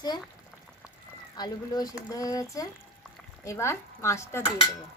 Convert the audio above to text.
আলুগুলো সিদ্ধ হয়ে গেছে, এবার মাছটা দিয়ে দেবো।